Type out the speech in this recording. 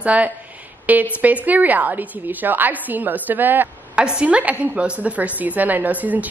Set. It's basically a reality TV show. I've seen most of it. I've seen like, I think most of the first season. I know season 2